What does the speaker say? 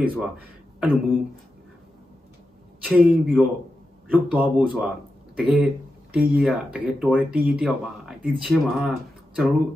ဆိုတာအဲ့လိုမျိုးချင်းပြီးတော့လုတ်သွားဖို့ဆိုတာတကယ်တေးရေးကတကယ်တော်တဲ့တေးရေးတယောက်ပါ။ဒီသီချင်းမှာကျွန်တော်တို့။